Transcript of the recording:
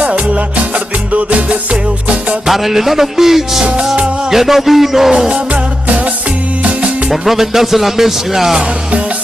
Ardiendo de deseos con Para el enano Mix, que no vino. Por no venderse la mezcla.